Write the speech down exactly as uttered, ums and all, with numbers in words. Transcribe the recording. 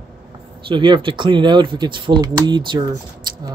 So if you have to clean it out, if it gets full of weeds or uh,